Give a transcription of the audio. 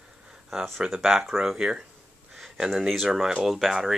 for the back row here. And then these are my old batteries.